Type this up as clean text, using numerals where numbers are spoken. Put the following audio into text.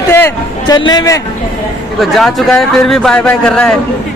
चेन्नई में तो जा चुका है, फिर भी बाय बाय कर रहा है।